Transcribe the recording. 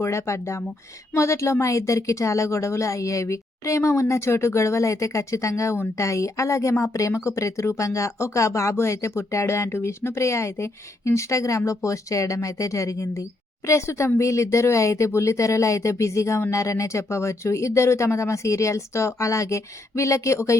కూడా పడ్డాము. మొదట్లో మా ఇద్దరికి చాలా గొడవలు అయ్యేవి. ప్రేమ ఉన్న చోటు గొడవలు అయితే ఖచ్చితంగా ఉంటాయి. అలాగే మా ప్రేమకు ప్రతిరూపంగా ఒక బాబు అయితే పుట్టాడు అంటూ విష్ణుప్రియ అయితే ఇన్స్టాగ్రామ్లో పోస్ట్ చేయడం అయితే జరిగింది. ప్రస్తుతం వీళ్ళిద్దరూ అయితే బుల్లితెరలో అయితే బిజీగా ఉన్నారనే చెప్పవచ్చు. ఇద్దరు తమ తమ సీరియల్స్తో అలాగే వీళ్ళకి ఒక